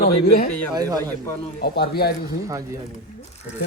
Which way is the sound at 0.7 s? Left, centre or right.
Centre.